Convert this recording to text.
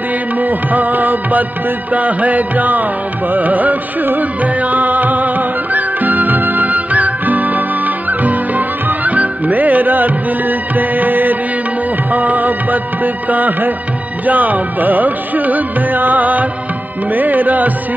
मुहब्बत का है जां बख्श दयाल, मेरा दिल तेरी मुहब्बत का है जां बख्श दयाल, मेरा।